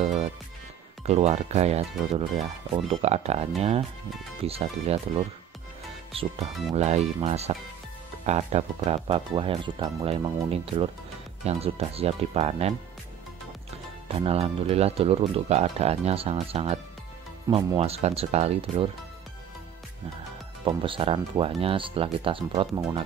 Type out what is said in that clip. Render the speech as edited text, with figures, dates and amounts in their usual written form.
keluarga ya dulur-dulur ya. Untuk keadaannya bisa dilihat dulur, sudah mulai masak, ada beberapa buah yang sudah mulai menguning dulur, yang sudah siap dipanen. Dan alhamdulillah dulur, untuk keadaannya sangat-sangat memuaskan sekali dulur. Nah, pembesaran buahnya setelah kita semprot menggunakan